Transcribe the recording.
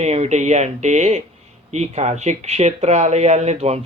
ఏమిటయ్యా అంటే, ఈ కాశీక్షేత్రాలయాల్ని ధ్వంసం.